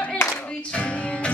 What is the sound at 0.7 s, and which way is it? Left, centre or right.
Music, left.